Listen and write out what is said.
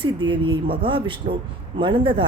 தேவியை மகாவிஷ்ணு மணந்ததாக.